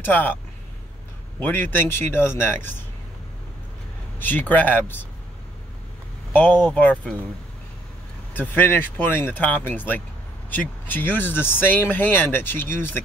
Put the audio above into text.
Top. What do you think she does next? She grabs all of our food to finish putting the toppings. Like, she uses the same hand that she used to